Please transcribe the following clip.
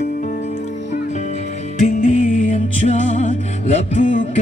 Pini anchot lapu.